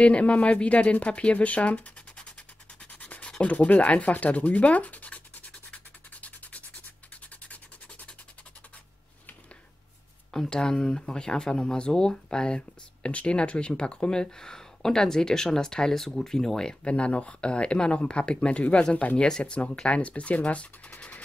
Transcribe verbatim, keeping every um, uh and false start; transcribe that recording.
Den immer mal wieder, den Papierwischer, und rubbel einfach da drüber. Und dann mache ich einfach nochmal so, weil es entstehen natürlich ein paar Krümel. Und dann seht ihr schon, das Teil ist so gut wie neu. Wenn da noch, äh, immer noch ein paar Pigmente über sind. Bei mir ist jetzt noch ein kleines bisschen was.